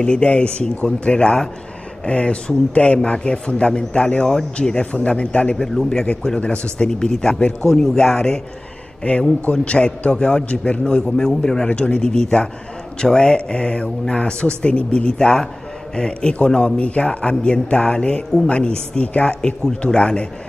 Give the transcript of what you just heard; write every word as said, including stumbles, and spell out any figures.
Le idee si incontrerà eh, su un tema che è fondamentale oggi ed è fondamentale per l'Umbria, che è quello della sostenibilità, per coniugare eh, un concetto che oggi per noi come Umbria è una ragione di vita, cioè eh, una sostenibilità eh, economica, ambientale, umanistica e culturale.